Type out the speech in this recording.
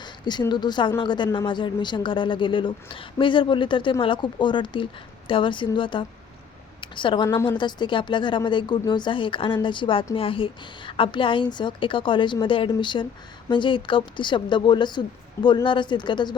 की सिंधू, तू सांग ना गं त्यांना माझं ॲडमिशन करायला गेलेलो. मी जर बोलली तर ते मला खूप ओरडतील. त्यावर सिंधू आता सर्वांना म्हणत असते की आपल्या घरामध्ये एक गुड न्यूज आहे, एक आनंदाची बातमी आहे. आपल्या आईंचं एका कॉलेजमध्ये ॲडमिशन, म्हणजे इतकं ती शब्द बोलणारच तितक्यातच.